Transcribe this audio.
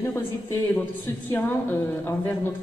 Générosité et votre soutien envers notre